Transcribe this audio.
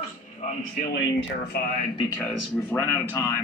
I'm feeling terrified because we've run out of time.